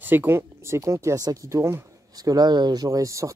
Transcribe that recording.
C'est con qu'il y a ça qui tourne. Parce que là, j'aurais sorti.